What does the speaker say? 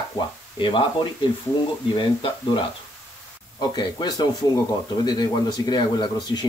Acqua evapori e il fungo diventa dorato. Ok, questo è un fungo cotto, vedete quando si crea quella crosticina.